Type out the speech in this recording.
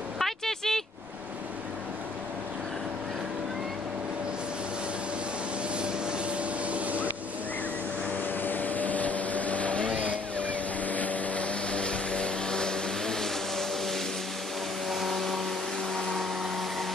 Hi, Tishy.